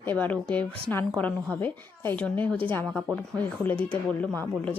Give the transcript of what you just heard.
এবার ওকে স্নান করানো হবে, তাই জন্যে হচ্ছে জামা কাপড় খুলে দিতে বললো মা, বললো।